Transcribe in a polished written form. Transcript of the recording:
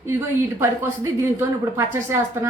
ఇదిగో ఇది పనికి వస్తుంది. దీంతో ఇప్పుడు పచ్చడి చేస్తున్నాను.